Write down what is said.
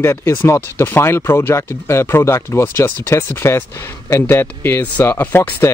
That is not the final product, it was just to test it fast, and that is a Foxtech.